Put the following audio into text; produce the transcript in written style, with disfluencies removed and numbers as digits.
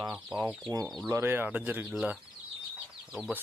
பாவம் உள்ளாரே அடைஞ்சிருக்குல்ல, ரொம்ப.